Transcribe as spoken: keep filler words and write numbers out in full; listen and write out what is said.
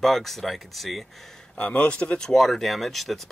Bugs that I could see. Uh, most of it's water damage that's